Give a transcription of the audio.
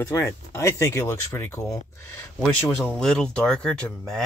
With red. I think it looks pretty cool. Wish it was a little darker to match.